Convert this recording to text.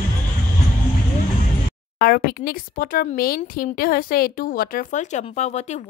আৰু picnic স্পটৰ main থিমটোৱে হৈছে এইটো ৱাটাৰফল, চম্পাৱতী।